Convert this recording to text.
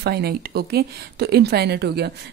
Okay, तो infinite हो गया।